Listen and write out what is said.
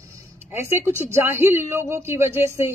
ऐसे कुछ जाहिल लोगों की वजह से।